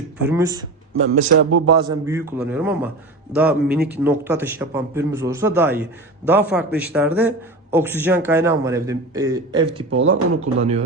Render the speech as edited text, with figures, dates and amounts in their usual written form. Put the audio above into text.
Pürmüz. Ben mesela bu bazen büyük kullanıyorum ama daha minik nokta ateşi yapan pürmüz olursa daha iyi. Daha farklı işlerde oksijen kaynağım var evde, ev tipi olan, onu kullanıyorum.